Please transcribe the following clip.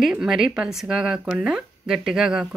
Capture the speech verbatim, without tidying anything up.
మరీ పలుసగా కాకుండా గట్టిగా కాకుండా.